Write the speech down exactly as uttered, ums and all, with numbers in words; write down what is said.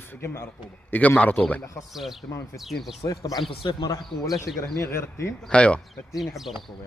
يجمع رطوبة. يجمع رطوبة. بالأخص اهتمامي في التين في الصيف، طبعا في الصيف ما راح يكون ولا شجرة هني غير التين. أيوه. فالتين يحب الرطوبة.